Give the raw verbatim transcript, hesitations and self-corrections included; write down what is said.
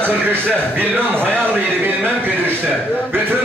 kırk üçte, bilmem hayal mıydı bilmem ki düşte. Bütün